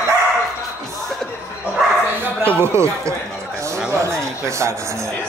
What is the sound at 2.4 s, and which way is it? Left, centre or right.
Speech, right.